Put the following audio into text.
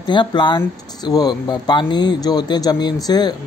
हैं प्लांट, वो पानी जो होते हैं ज़मीन से।